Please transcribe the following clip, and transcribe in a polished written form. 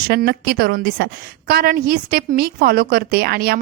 नक्की तरुण दिसाल, कारण ही स्टेप मी फॉलो करते आणि यामुळे.